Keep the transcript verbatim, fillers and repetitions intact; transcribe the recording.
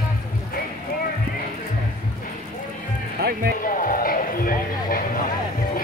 Hi, mate.